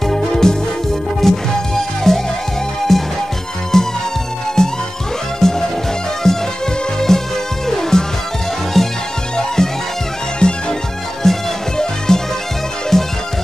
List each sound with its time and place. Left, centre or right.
0.1 s music: centre
3.7 s music: centre
5.4 s music: centre
10.4 s music: left
11.2 s music: centre